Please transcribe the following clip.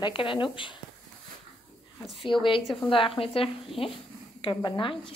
Lekker, Anouk. Gaat veel beter vandaag met haar. Hè? Lekker banaantjes.